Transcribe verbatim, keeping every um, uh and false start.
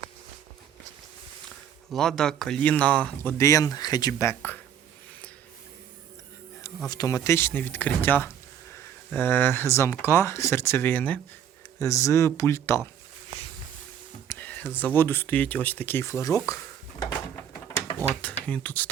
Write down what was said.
Лада Каліна один хетчбек. Автоматичне відкриття е, замка серцевини з пульта. З заводу стоїть ось такий флажок. От він тут.